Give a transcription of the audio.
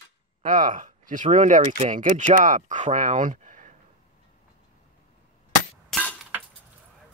Oh, just ruined everything. Good job, Crown.